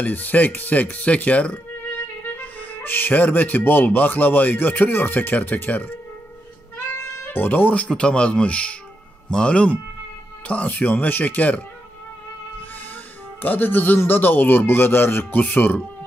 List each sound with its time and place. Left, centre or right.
0.0 s speech: left
7.0 s music: left
7.7 s speech: centre
13.4 s speech: left